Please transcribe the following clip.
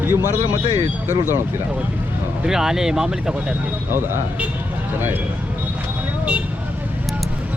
ನೀವು ಮಾರಿದ್ರೆ ಮತ್ತೆ ಕರುಗಳು ತೊಗೊಂಡು ಹೋಗ್ತೀರಾ? ತಗೋತೀವಿ. ತಿರ್ಗಿ ಆಲೆ ಮಾಮೂಲಿ ತಗೋತಾ ಇರ್ತೀವಿ. ಹೌದಾ, ಚೆನ್ನಾಗಿದೆ.